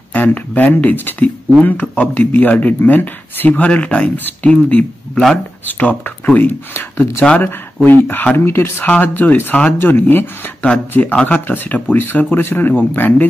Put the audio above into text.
And bandaged the wound of the bearded man several times till the blood stopped flowing. তো jar ওই হারমিটের সাহায্য নিয়ে তার যে আঘাতটা সেটা পরিষ্কার করেছিলেন এবং ব্যান্ডেজ।